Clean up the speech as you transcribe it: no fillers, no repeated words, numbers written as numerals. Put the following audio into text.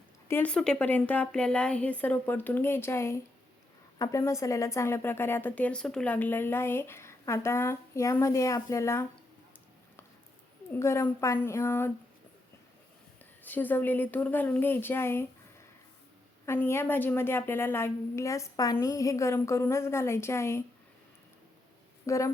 तेल सुटेपर्यंत आपल्याला हे सर्व परतून घ्यायचे आहे. आपल्या मसाल्याला चांगल्या प्रकारे आता तेल सुटू लागलेलं आहे. आता यामध्ये आपल्याला गरम पाणी शिजवलेली तूर घालून घ्यायची आहे आणि या भाजीमध्ये आपल्याला लागल्यास पाणी हे गरम करूनच घालायचे आहे. गरम.